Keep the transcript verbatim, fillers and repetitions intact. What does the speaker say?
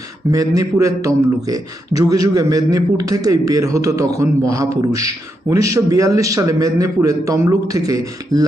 মেদিনীপুরের তমলুকে। যুগে যুগে মেদিনীপুর থেকেই বের হতো তখন মহাপুরুষ। উনিশশো বিয়াল্লিশ সালে মেদিনীপুরের তমলুক থেকে।